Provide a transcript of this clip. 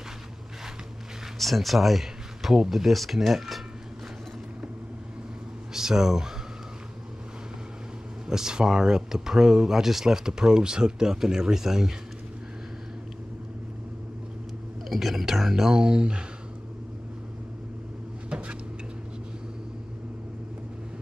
Since I pulled the disconnect. So let's fire up the probe. I just left the probes hooked up and everything. Get them turned on.